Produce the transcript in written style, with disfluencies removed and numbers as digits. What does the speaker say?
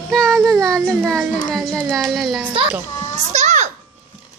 La la la la la la la la la la. Stop! Go. Stop!